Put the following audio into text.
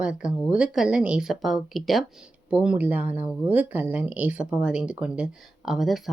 இருக்காங்க. ஒரு கள்ளன் ஏசப்பாவுக்கிட்ட போக முடியல, ஆனால் ஒரு கள்ளன் ஏசப்பாவை அறிந்து கொண்டு அவரை.